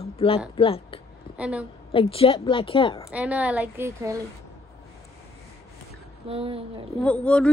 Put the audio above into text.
Black, black. I know. Like jet black hair. I know, I like it curly. What do